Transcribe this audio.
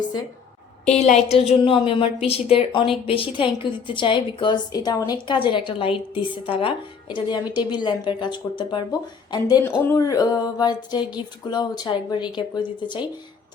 এই লাইটটার জন্য আমি আমার পিসিদের অনেক বেশি thank you দিতে চাই, because এটা অনেক কাজের একটা লাইট দিছে তারা। এটা দিয়ে আমি টেবিল ল্যাম্পের কাজ করতে পারবো। অ্যান্ড then Anur birthday গিফটগুলো হচ্ছে আরেকবার রিক্যাপ করে দিতে চাই।